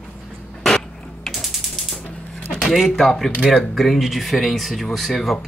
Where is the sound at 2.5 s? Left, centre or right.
Centre.